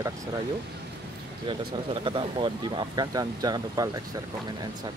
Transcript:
Serayu. Jika ada salah-salah kata mohon dimaafkan dan jangan lupa like, share, comment, and subscribe.